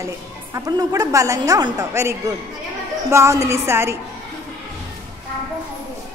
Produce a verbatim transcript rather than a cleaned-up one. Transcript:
అప్పుడు నువ్వు కూడా బలంగా ఉంటావు. వెరీ గుడ్, బాగుంది నీ శారీ.